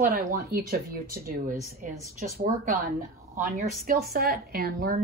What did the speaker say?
What I want each of you to do is just work on your skill set and learn.